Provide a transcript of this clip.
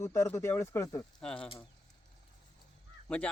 उतारतो त्यावेळेस कळतं. हां हां हां म्हणजे.